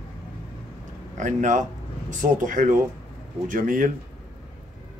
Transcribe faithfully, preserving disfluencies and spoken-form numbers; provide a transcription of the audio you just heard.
عنا، صوته حلو وجميل.